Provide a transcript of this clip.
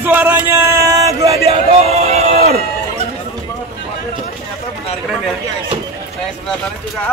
Suaranya Gladiator. Ini seru banget tempatnya, ternyata menarik banget guys. Saya sebelah sana juga.